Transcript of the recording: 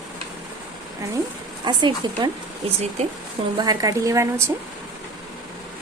અને આ સાઈડથી પણ એ જ રીતે ખૂણો બહાર કાઢી લેવાનો છે.